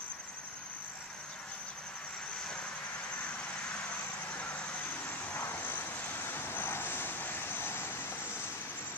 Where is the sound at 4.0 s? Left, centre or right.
Left.